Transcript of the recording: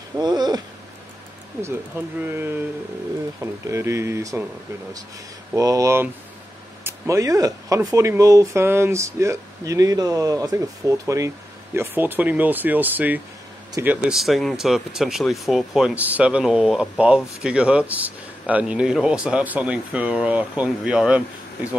What is it, 100, 180, something like that, who knows. Well, but yeah, 140 mil fans, yeah, you need, I think a 420, yeah, 420 mil CLC to get this thing to potentially 4.7 or above gigahertz, and you need to also have something for cooling the VRM. These